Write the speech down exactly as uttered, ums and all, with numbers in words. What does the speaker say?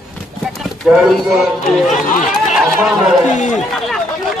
खेळाडूंचं ते आगमन होणार आहे.